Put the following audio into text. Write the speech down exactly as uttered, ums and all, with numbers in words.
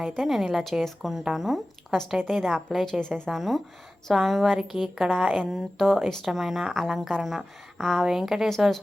అయితే నేను ఇలా చేసుకుంటాను. ఫస్ట్ అయితే ఇది అప్లై చేసేసాను. స్వామివారికి ఇక్కడ ఎంతో ఇష్టమైన అలంకరణ ఆ వెంకటేశ్వర.